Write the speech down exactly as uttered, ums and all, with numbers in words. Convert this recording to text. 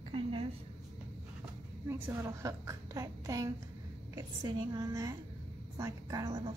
Kind of makes a little hook type thing. Gets sitting on that. It's like it got a little